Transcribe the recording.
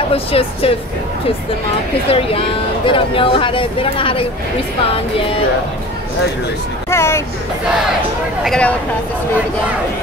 That was just to piss them off because they're young. They don't know how to respond yet. Yeah, I agree. Hey, I got to go across the street again.